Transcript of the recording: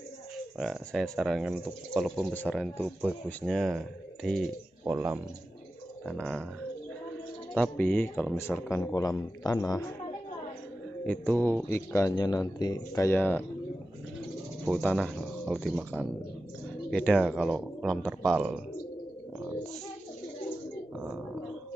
Nah, saya sarankan untuk kalau pembesaran itu bagusnya di kolam tanah. Tapi kalau misalkan kolam tanah itu ikannya nanti kayak bau tanah kalau dimakan. Beda kalau kolam terpal. Nah.